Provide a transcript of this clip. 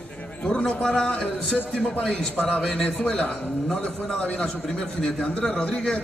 Turno para el séptimo país, para Venezuela. No le fue nada bien a su primer jinete, Andrés Rodríguez.